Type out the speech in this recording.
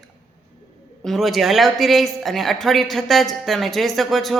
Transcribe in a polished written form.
હું રોજે હલાવતી રહીશ અને અઠવાડિયું થતાં જ તમે જોઈ શકો છો.